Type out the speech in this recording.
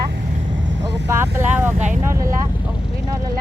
ఒక పాపలా, ఒక అయినోళ్ళలా, ఒక పీనోళ్ళలా.